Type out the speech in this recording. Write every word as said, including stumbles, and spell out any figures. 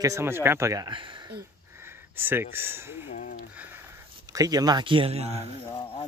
Guess how much Grandpa got? Eight. Six. Thấy cái mà kia.